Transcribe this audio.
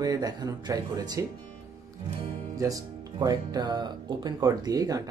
দেখানোর ট্রাই করেছি। জাস্ট কয়েকটা ওপেন কর্ড দিয়েই গানটা।